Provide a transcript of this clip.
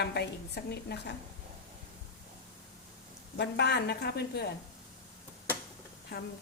ำไปอีกสักนิดนะคะ บ้านๆนะคะเพื่อนๆทำ